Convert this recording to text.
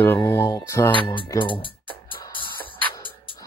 A long time ago.